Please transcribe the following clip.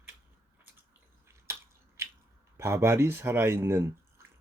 밥알이 살아있는.